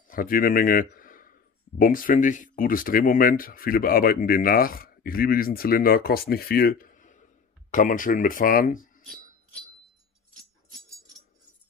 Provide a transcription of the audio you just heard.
Hat jede Menge Bums, finde ich. Gutes Drehmoment. Viele bearbeiten den nach. Ich liebe diesen Zylinder, kostet nicht viel. Kann man schön mitfahren.